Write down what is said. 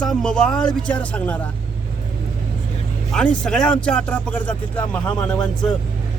मवाळ विचार सांगणारा आणि सगळ्या आमच्या 18 पगड जातीतल्या महामानवांचं.